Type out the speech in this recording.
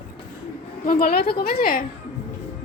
তোমার গলা ব্যথা কমেছে?